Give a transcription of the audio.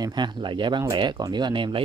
Em ha, là giá bán lẻ. Còn nếu anh em lấy.